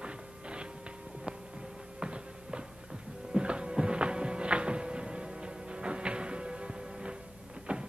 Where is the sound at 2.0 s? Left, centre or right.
Right.